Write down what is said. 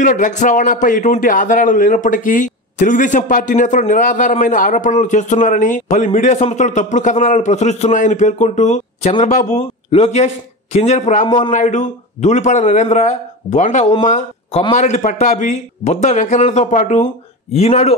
Drugs రవాణాపై ఎటువంటి ఆధారాలు లేనప్పటికీ తెలుగుదేశం పార్టీ నేతలు నిరాధారమైన ఆరోపణలు చేస్తున్నారని పలు మీడియా సంస్థలు తప్పుడు కథనాలను ప్రచురిస్తున్నాయని పేర్కొంటూ చంద్రబాబు, లోకేష్, కింజరపు రామ్మోహన్ నాయుడు, ధూళిపాళ నరేంద్ర, బోండా ఉమా, కొమ్మారెడ్డి పట్టాభి, బుద్ధ వెంకన్నలతో పాటు ఈనాడు.